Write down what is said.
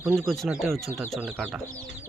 పుంజుకొచ్చినట్టే వచ్చి ఉంటుంది చూడండి కాట.